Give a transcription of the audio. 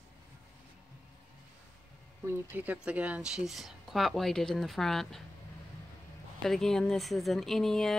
When you pick up the gun, she's quite weighted in the front. But again, this is an NES.